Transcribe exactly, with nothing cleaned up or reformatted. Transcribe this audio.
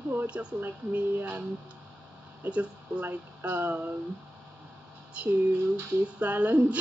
Just like me, and I just like um to be silent.